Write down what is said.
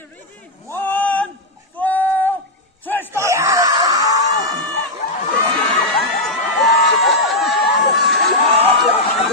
One, two, three, start!